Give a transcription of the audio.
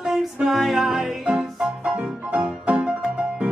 Leaves my eyes.